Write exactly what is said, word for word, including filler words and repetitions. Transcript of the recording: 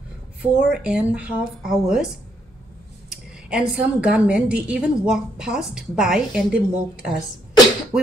Four and a half hours. And some gunmen, they even walked past by and they mocked us. We